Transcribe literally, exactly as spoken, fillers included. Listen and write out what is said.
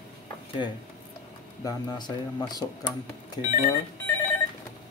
Okey. Dan uh, saya masukkan kabel.